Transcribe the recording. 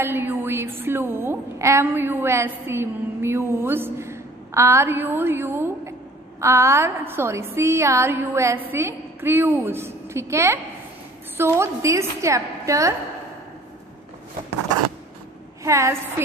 LUE flu, MUSE muse, CRUSE cruise. ठीक है, so this chapter has.